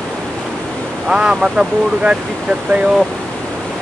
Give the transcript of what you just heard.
ああ、またボールがあっち行っちゃったよ。